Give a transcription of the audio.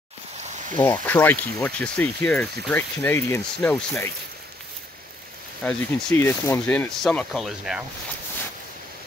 Oh, crikey, what you see here is the great Canadian snow snake. As you can see, this one's in its summer colors now.